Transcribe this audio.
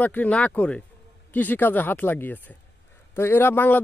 চাকরি না করে কৃষিকাজে হাত লাগিয়েছে। তো এরা বাংলাদেশ।